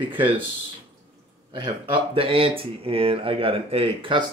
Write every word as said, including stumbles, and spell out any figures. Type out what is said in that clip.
Because I have upped the ante and I got an A custom.